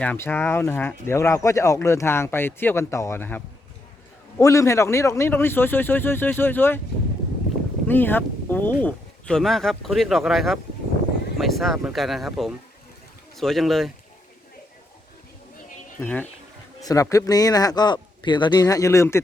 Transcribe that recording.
ยามเช้านะฮะเดี๋ยวเราก็จะออกเดินทางไปเที่ยวกันต่อนะครับ โอ้ยลืมเห็นดอกนี้ดอกนี้ดอกนี้สวยสวยสวยสวยสวยสวยสวย นี่ครับโอ้สวยมากครับเขาเรียกดอกอะไรครับ ไม่ทราบเหมือนกันนะครับผม สวยจังเลย นะฮะ สำหรับคลิปนี้นะฮะก็เพียงเท่านี้นะฮะอย่าลืมติด